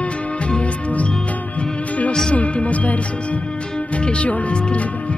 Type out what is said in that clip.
Y estos, los últimos versos que yo le escriba.